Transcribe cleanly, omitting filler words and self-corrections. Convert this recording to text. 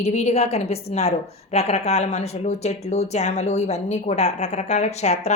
విడివిడిగా కనిపిస్తున్నారు. రకరకాల మనుషులు, చెట్లు, చేమలు ఇవన్నీ కూడా రకరకాల క్షేత్రాలు.